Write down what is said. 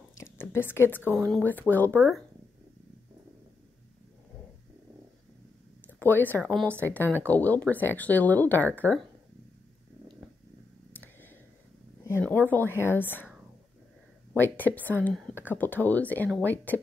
Got the biscuits going with Wilbur. The boys are almost identical. Wilbur's actually a little darker. And Orville has white tips on a couple toes and a white tip.